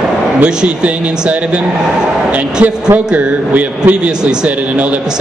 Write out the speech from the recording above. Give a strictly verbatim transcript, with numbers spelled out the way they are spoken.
Mushy thing inside of him. And Kif Kroker, we have previously said in an old episode,